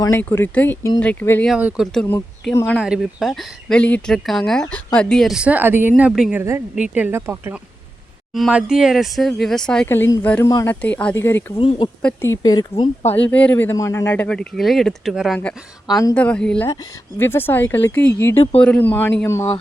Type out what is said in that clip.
தவணை குறித்து இன்றைக்கு வெளியாவது குறித்து ஒரு முக்கியமான அறிவிப்பை வெளியிட்டிருக்காங்க மத்திய அரசு. அது என்ன அப்படிங்கிறத டீட்டெயிலாக பார்க்கலாம். மத்திய அரசு விவசாயிகளின் வருமானத்தை அதிகரிக்கவும் உற்பத்தி பெருக்கவும் பல்வேறு விதமான நடவடிக்கைகளை எடுத்துகிட்டு வராங்க. அந்த வகையில் விவசாயிகளுக்கு இடுபொருள் மானியமாக.